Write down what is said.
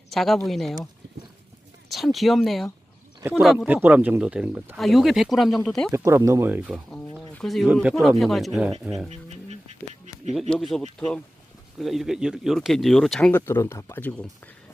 작아 보이네요. 참 귀엽네요. 100g, 혼합으로? 100g 정도 되는 건 다. 아, 요게 100g 정도 돼요? 100g 넘어요, 이거. 이건 그래서 요걸 100g 넘어요. 혼합해가지고. 예, 예. 이거 여기서부터 그러니까 이렇게 이제 요런 잔 것들은 다 빠지고.